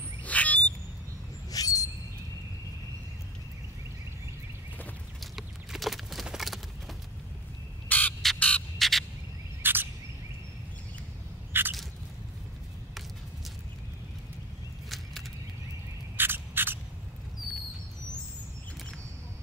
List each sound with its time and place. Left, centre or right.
0.2 s bird: centre
1.5 s a sound: left
5.2 s clip-clop: centre
7.9 s bird: left
8.4 s frog: centre
8.7 s frog: centre
9.6 s cricket: right
11.5 s a sound: right
16.2 s rodents: right